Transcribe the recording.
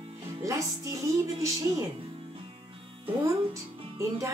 Lass die Liebe geschehen und in